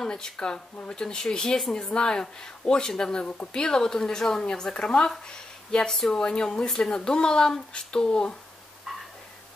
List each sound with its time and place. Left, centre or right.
0.0 s speech: centre